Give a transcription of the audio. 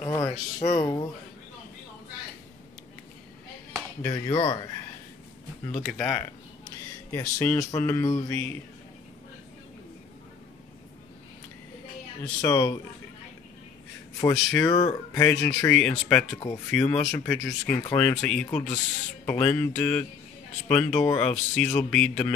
Alright, so there you are. And look at that. Yeah, scenes from the movie. And so, for sheer pageantry and spectacle, few motion pictures can claim to equal the splendor of Cecil B.